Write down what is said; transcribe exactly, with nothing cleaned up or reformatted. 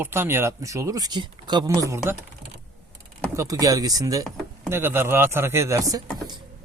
Ortam yaratmış oluruz ki kapımız burada. Kapı gergesinde ne kadar rahat hareket ederse.